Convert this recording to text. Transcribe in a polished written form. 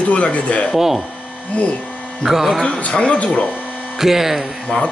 凍だけで、もう3月頃。げ。ま。